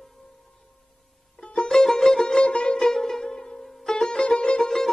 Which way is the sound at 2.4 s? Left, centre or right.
Left.